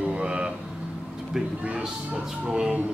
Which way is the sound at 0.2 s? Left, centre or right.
Centre.